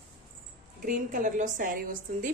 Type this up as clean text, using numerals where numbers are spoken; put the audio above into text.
Green కలర్లో శారీ వస్తుంది.